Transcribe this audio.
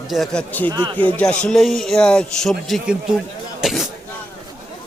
দেখাচ্ছি এদিকে যে আসলেই সবজি কিন্তু।